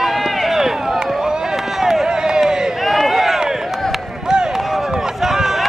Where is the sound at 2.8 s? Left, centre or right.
Centre.